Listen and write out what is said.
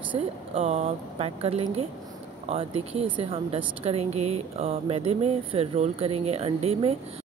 से पैक कर लेंगे। और देखिए इसे हम डस्ट करेंगे मैदे में, फिर रोल करेंगे अंडे में।